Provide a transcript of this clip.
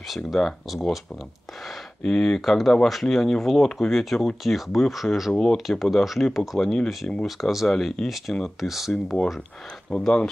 Всегда с Господом. И когда вошли они в лодку, ветер утих, бывшие же в лодке подошли, поклонились ему и сказали: «Истинно ты Сын Божий». Но в данном